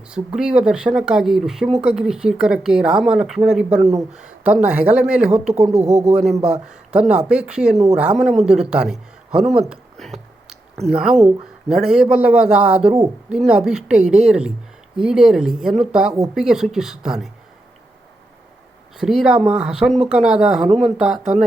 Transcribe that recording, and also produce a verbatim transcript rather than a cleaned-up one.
ಸುಗ್ರೀವ ದರ್ಶನಕ್ಕಾಗಿ ಋಷ್ಯಮೂಕಗಿರಿ ಶಿಖರಕ್ಕೆ ರಾಮ ಲಕ್ಷ್ಮಣರಿಬ್ಬರನ್ನೂ ತನ್ನ ಹೆಗಲ ಮೇಲೆ ಹೊತ್ತುಕೊಂಡು ಹೋಗುವೆನೆಂಬ ತನ್ನ ಅಪೇಕ್ಷೆಯನ್ನು ರಾಮನ ಮುಂದಿಡುತ್ತಾನೆ. ಹನುಮಂತ ನಾವು ನಡೆಯಬಲ್ಲವಾದರೂ ನಿನ್ನ ಅಭೀಷ್ಟ ಈಡೇರಲಿ ಈಡೇರಲಿ ಎನ್ನುತ್ತಾ ಒಪ್ಪಿಗೆ ಸೂಚಿಸುತ್ತಾನೆ. ಶ್ರೀರಾಮ ಹಸನ್ಮುಖನಾದ ಹನುಮಂತ ತನ್ನ.